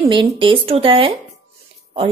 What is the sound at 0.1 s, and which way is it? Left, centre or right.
A woman's voice, right.